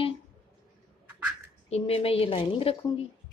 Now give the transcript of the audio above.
इनमें मैं ये लाइनिंग रखूंगी।